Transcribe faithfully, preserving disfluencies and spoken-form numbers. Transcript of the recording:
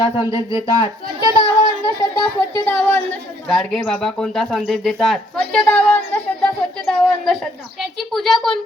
संदेश देतात? स्वच्छता व अंधश्रद्धा, स्वच्छता व अंधश्रद्धा. गाडगे बाबा कोणता संदेश देतात? स्वच्छता व अंधश्रद्धा, स्वच्छता व अंधश्रद्धा. त्याची पूजा कोण?